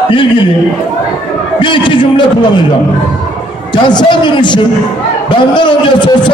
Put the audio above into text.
İlgili bir iki cümle kullanacağım. Kentsel dönüşüm benden önce sosyal